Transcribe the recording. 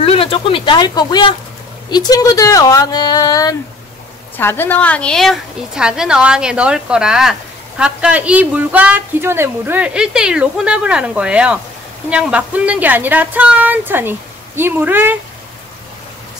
블루는 조금 이따 할 거고요. 이 친구들 어항은 작은 어항이에요. 이 작은 어항에 넣을 거라 각각 이 물과 기존의 물을 1대1로 혼합을 하는 거예요. 그냥 막 붓는 게 아니라 천천히 이 물을